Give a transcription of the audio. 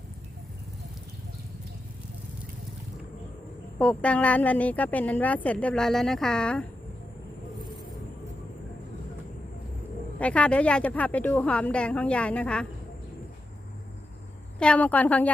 ปลูกแตงร้านวันนี้ก็เป็นอันว่าเสร็จเรียบร้อยแล้วนะคะ ไปค่ะเดี๋ยวยายจะพาไปดูหอมแดงของยายนะคะ แก้วมังกรของยาย